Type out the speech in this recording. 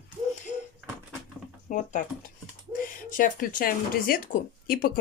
Вот так вот. Сейчас включаем розетку и покажу.